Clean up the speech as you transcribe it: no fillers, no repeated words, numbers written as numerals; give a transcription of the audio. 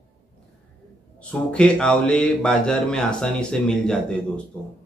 सूखे आंवले बाजार में आसानी से मिल जाते हैं दोस्तों।